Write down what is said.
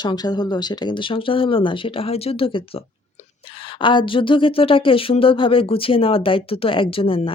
সংসার হলো, সেটা কিন্তু সংসার হলো না, সেটা হয় যুদ্ধক্ষেত্র। আর যুদ্ধক্ষেত্রটাকে সুন্দরভাবে গুছিয়ে নেওয়ার দায়িত্ব তো একজনের না।